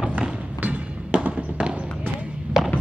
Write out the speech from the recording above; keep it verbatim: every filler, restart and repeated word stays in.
Muy bien.